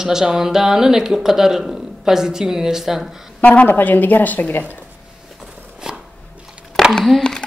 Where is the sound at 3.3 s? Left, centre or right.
Left.